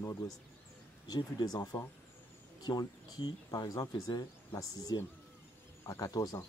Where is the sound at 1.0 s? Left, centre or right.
Left.